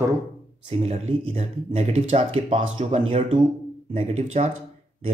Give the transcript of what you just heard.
करो। सिमिलरली इधर भी नेगेटिव चार्ज के पास जो होगा, near to negative charge.